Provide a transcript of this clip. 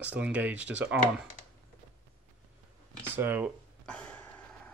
Still engaged as on. So.